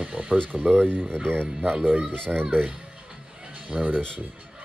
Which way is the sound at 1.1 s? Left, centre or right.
Right.